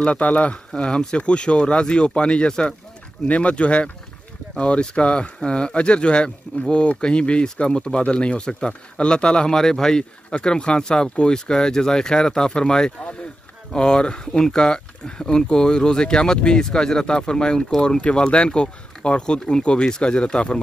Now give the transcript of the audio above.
अल्लाह ताला हमसे खुश हो, राज़ी हो। पानी जैसा नेमत जो है और इसका अजर जो है वो कहीं भी इसका मुतबादल नहीं हो सकता। अल्लाह ताला हमारे भाई अकरम ख़ान साहब को इसका जज़ाए खैर अता फ़रमाए और उनको रोज़ क़यामत भी इसका अजर अता फ़रमाए, उनको और उनके वालिदैन को, और ख़ुद उनको भी इसका अजर अता फ़रमाए।